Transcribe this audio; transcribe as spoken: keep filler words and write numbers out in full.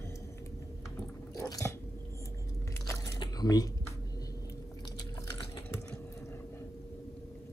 ሎሚ።